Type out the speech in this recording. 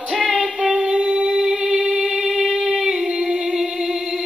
Take the lead.